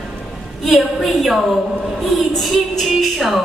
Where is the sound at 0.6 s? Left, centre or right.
Centre.